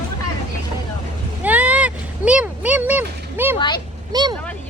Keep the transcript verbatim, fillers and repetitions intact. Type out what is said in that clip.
นะมิมมิมมิมมิม มิม.